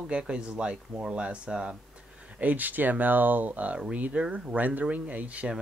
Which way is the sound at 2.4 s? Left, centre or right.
Right.